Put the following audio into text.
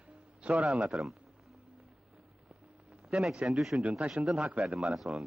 Sonra anlatırım. Demek sen düşündün, taşındın, hak verdin bana sonunda.